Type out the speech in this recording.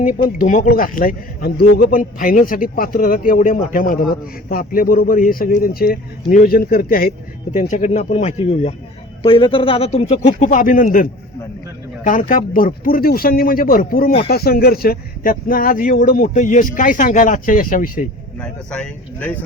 पण धुमाकूळ घातलाय आणि दोघं पण फायनलसाठी पात्र राहतात एवढ्या मोठ्या मैदानात. तर आपल्याबरोबर हे सगळे त्यांचे नियोजन करते आहेत, तर त्यांच्याकडनं आपण माहिती घेऊया. पहिलं तर दादा, तुमचं खूप खूप अभिनंदन, कारण का भरपूर दिवसांनी म्हणजे भरपूर मोठा संघर्ष, त्यातनं आज एवढं मोठं यश. काय सांगाल आजच्या यशाविषयी? नाही, कसं आहे, लई.